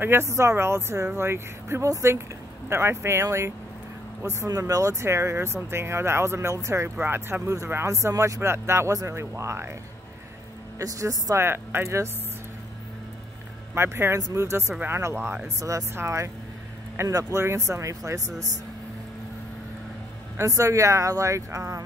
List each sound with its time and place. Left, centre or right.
0.0 s speech: right
10.8 s a woman's voice: right
11.3 s speech: right
13.7 s speech: right
15.4 s a woman's voice: right
20.3 s speech: right